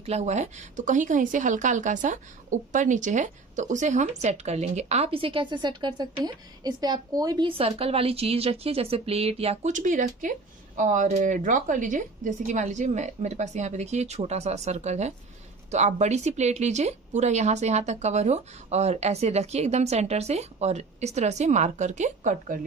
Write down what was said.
निकला हुआ है, तो कहीं कहीं से हल्का हल्का सा ऊपर नीचे है, तो उसे हम सेट कर लेंगे। आप इसे कैसे सेट कर सकते हैं, इस पे आप कोई भी सर्कल वाली चीज रखिए, जैसे प्लेट या कुछ भी रख के और ड्रॉ कर लीजिए। जैसे कि मान लीजिए मेरे पास यहाँ पे देखिए छोटा सा सर्कल है, तो आप बड़ी सी प्लेट लीजिए, पूरा यहाँ से यहाँ तक कवर हो, और ऐसे रखिए एकदम सेंटर से और इस तरह से मार्क करके कट कर लीजिए।